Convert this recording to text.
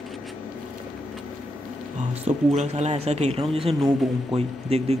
आज तो पूरा साला ऐसा खेल रहा हूँ जैसे नूब हूँ कोई। देख देख।